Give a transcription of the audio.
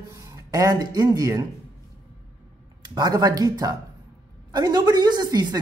and Indian Bhagavad Gita. I mean, nobody uses these things.